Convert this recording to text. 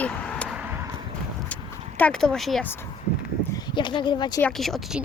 Tak to właśnie jest. Jak nagrywacie jakiś odcinek.